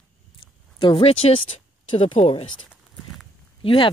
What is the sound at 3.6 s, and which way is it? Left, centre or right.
Speech, left.